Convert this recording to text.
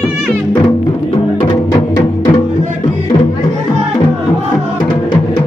(no speech)